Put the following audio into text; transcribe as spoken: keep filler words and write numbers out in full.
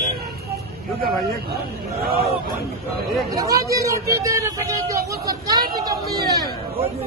रोजी रोटी दे न सके जो वो सरकार निकम्मी है।